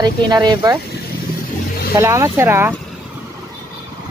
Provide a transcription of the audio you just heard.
Marikina River. Salamat, sir, ah.